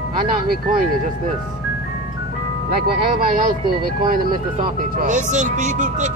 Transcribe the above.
I'm not recording you, just this. Like what everybody else do, recording the Mr. Softee truck. Listen, people.